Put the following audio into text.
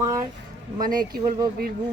আমার মানে কি বলবো, বীরভূম।